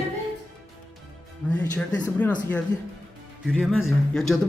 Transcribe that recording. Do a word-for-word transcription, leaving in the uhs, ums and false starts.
Evet. Ne, içerideyse buraya nasıl geldi? Yürüyemez ya. Ya cadı.